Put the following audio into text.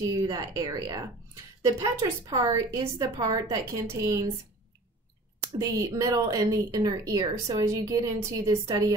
That area. The petrous part is the part that contains the middle and the inner ear. So as you get into the study